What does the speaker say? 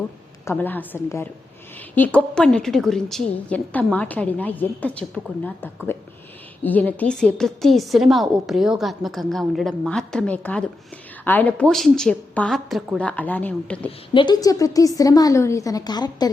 కమల్ హాసన్ గారు. ఈ గొప్ప నటుడి గురించి ఎంత మాట్లాడినా ఎంత చెప్పుకున్నా తక్కువే. ఈయన తీసే ప్రతి సినిమా ఓ ప్రయోగాత్మకంగా ఉండడం మాత్రమే కాదు, ఆయన పోషించే పాత్ర కూడా అలానే ఉంటుంది. నటించే ప్రతి సినిమాలోని తన క్యారెక్టర్.